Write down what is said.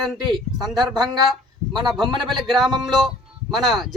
జయంతి సందర్భంగా మన బొమ్మనపల్లి గ్రామంలో మన